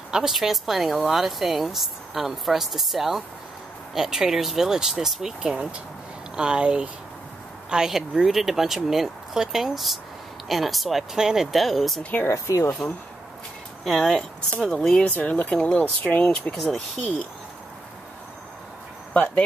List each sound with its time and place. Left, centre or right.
0.1 s speech: centre
12.0 s speech: left
12.3 s speech: left
13.8 s speech: centre
15.0 s speech: left
16.5 s speech: centre
19.1 s speech: left